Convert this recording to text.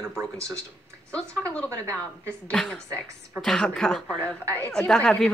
In a broken system. So let's talk a little bit about this Gang of Six proposal that you were part of. It seems like